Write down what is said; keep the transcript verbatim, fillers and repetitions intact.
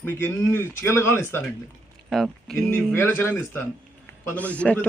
మీకు ఎన్ని చీరలు కావాలో ఇస్తానండి. ఓకే ఎన్ని వేల చీరలు ఇస్తాను. కొంతమంది గుడి.